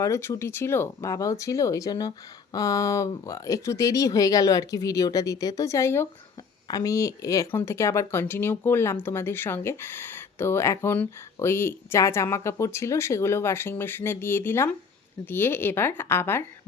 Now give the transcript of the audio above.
বাবারও ছুটি ছিল, বাবাও ছিল, ওই জন্য একটু দেরি হয়ে গেল আর কি ভিডিওটা দিতে। তো যাই হোক, আমি এখন থেকে আবার কন্টিনিউ করলাম তোমাদের সঙ্গে। তো এখন ওই যা জামা কাপড় ছিল সেগুলো ওয়াশিং মেশিনে দিয়ে দিলাম, দিয়ে এবার আবার।